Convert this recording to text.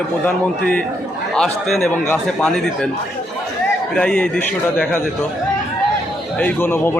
প্রধানমন্ত্রী আসতেন এবং গাছে পানি দিতেন, প্রায়ই এই দৃশ্যটা দেখা যেত এই গণভবন।